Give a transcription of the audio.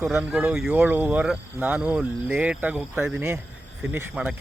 ರನ್ಗಳು, 7 over. ನಾನು ಲೇಟಾಗಿ ಹೋಗ್ತಾ ಇದ್ದೀನಿ ಫಿನಿಶ್ ಮಾಡೋಕ್ಕೆ.